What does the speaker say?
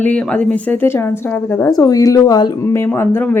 అది మిస్ అయితే ఛాన్స్ రాదు కదా. సో వీళ్ళు వాళ్ళు మేము అందరం.